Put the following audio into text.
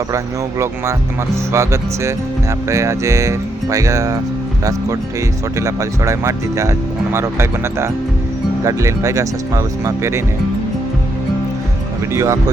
આપણા ન્યૂ બ્લોગમાં તમારું સ્વાગત છે. ને આપણે આજે ભાઈગા રાજકોટથી ચોટીલા પાછી ચડાઈ મારી દીધા. આજ હું મારો ભાઈ બન હતા, ગાડી લઈને ભાગ્યા ચશ્મા બસમાં પહેરીને. વિડીયો આખો.